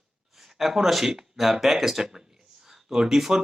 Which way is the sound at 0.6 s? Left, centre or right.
Centre.